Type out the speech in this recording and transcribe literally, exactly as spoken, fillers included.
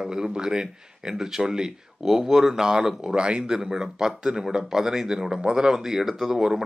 விரும்புகிறேன் என்று சொல்லி ஒவ்வொரு நாளும் ஒரு ஐந்து நிமிடம், பத்து நிமிடம், பதினைந்து நிமிடம், முதல்ல வந்து எடுத்தது ஒரு மணி.